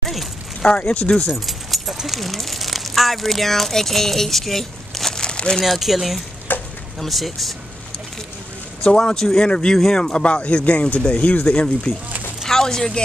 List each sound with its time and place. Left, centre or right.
0.0 s a sound: centre
0.6 s speech: left
1.3 s keys jangling: centre
2.0 s speech: centre
5.2 s crumpling: left
5.6 s speech: centre
6.5 s frying: left
7.0 s speech: centre
8.8 s a man's voice: centre
9.5 s speech: left
12.4 s a sound: centre